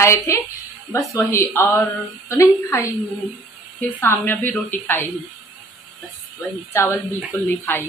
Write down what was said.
खाए थे, बस वही, और तो नहीं खाई हूँ। फिर शाम में अभी रोटी खाई हूँ, बस वही, चावल बिल्कुल नहीं खाई।